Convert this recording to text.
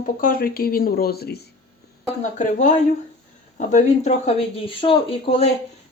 Покажу, який він у розрізі. Так накриваю, аби він трохи відійшов, і коли